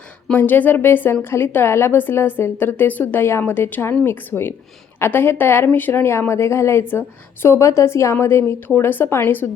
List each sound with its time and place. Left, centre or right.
0.3 s a woman's voice: left